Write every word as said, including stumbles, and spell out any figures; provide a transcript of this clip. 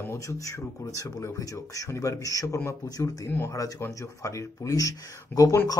মজুত শুরু করেছে বলে অভিযোগ। শনিবার বিশ্বকর্মা পুজোর দিন মহারাজগঞ্জ ফাঁড়ির পুলিশ গোপন।